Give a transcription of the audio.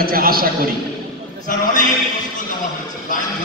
কাছে আশা করি। স্যার, অনেক প্রশ্ন দেওয়া হয়েছে, লাইন।